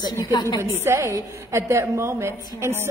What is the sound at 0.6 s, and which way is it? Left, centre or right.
A woman's voice, right.